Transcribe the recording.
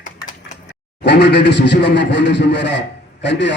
Komatireddy Susheelamma foundation ద్వారా కంటి.